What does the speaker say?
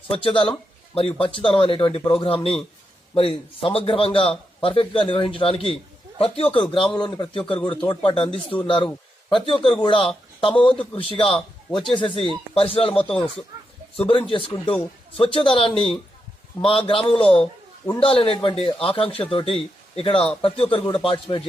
స్వచ్ఛదనం మరియు పచ్చదనం అనేటువంటి ప్రోగ్రామ్ని మరి సమగ్రంగా పర్ఫెక్ట్ గా నిర్వహించడానికి ప్రతి ఒక్కరు, గ్రామంలోని ప్రతి ఒక్కరు కూడా తోడ్పాటు అందిస్తూ ఉన్నారు. ప్రతి ఒక్కరు కూడా తమ వంతు కృషిగా వచ్చేసేసి పరిసరాలు మొత్తం శుభ్రం చేసుకుంటూ స్వచ్ఛదనాన్ని మా గ్రామంలో ఉండాలనేటువంటి ఆకాంక్షతోటి ఇక్కడ ప్రతి ఒక్కరు కూడా పార్టిసిపేట్.